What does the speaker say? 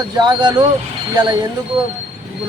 జాగాలు ఇవాళ ఎందుకు?